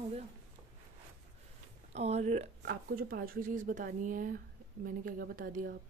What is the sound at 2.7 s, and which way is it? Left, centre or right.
Speech, right.